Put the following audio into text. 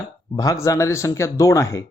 भाग जाणारी संख्या 2 आहे.